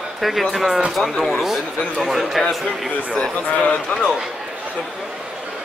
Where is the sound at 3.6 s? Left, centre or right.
Left.